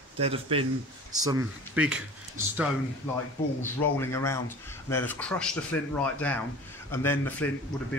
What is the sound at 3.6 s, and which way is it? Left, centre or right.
Speech, centre.